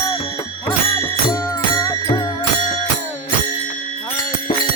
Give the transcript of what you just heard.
Hari.